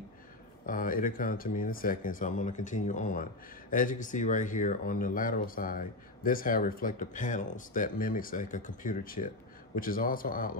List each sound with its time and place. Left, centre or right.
0.7 s speech: left